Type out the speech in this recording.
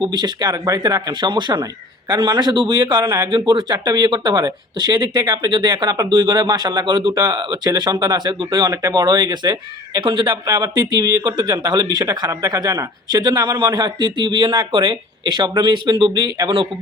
বিশ্বাসকে আরেক বাড়িতে রাখেন, সমস্যা নাই। কারণ মানুষের দু বিয়ে করে না, একজন পুরুষ চারটা বিয়ে করতে পারে। তো সেই দিক থেকে আপনি যদি এখন আপনার দুই ঘরে মাশাআল্লাহ করে দুটো ছেলে সন্তান আছে, দুটোই অনেকটা বড় হয়ে গেছে, এখন যদি আপনি আবার তৃতীয় বিয়ে করতে চান তাহলে বিষয়টা খারাপ দেখা যায় না। সেজন্য আমার মনে হয় তৃতীয় বিয়ে না করে এই শবনম ইয়াসমিন বুবলি এবং অপু।